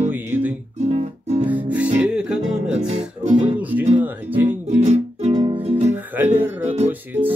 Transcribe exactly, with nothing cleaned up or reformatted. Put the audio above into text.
Еды. Все экономят вынужденно деньги. Холера косит.